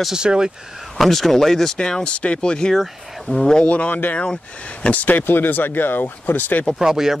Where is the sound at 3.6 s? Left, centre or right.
Left.